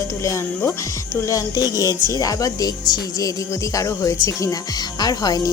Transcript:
তুলে আনবো। তুলে আনতেই গিয়েছি, আবার দেখছি যে এদিক ওদিক আরও হয়েছে কি না, আর হয়নি।